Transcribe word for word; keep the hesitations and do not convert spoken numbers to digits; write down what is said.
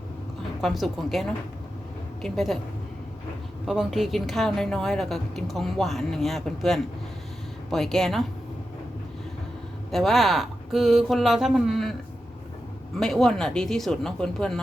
ความสุขของแกเนาะ กินไปเถอะ เพราะบางทีกินข้าวน้อยๆ แล้วก็กินของหวานอย่างเงี้ยเพื่อนๆ ปล่อยแกเนาะ แต่ว่าคือคนเราถ้ามันไม่อ้วนอ่ะ ดีที่สุดเนาะเพื่อนๆเนาะ